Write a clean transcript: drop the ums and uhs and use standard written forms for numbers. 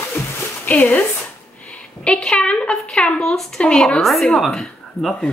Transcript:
Is a can of Campbell's tomato soup. On. Nothing.